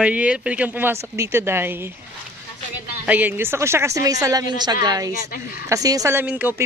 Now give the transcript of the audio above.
Ariel, pwede kang pumasok dito, Day. Ayan, gusto ko siya kasi may salamin siya, guys. Kasi yung salamin ko,